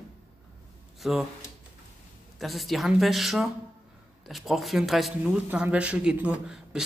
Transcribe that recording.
So, das ist die Handwäsche. Das braucht 34 Minuten. Handwäsche geht nur bis